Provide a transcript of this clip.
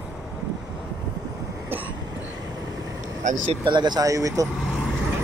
Unsafe talaga sa highway to.